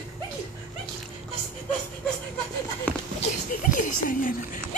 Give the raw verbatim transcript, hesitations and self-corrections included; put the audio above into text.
بگیرش آریانا.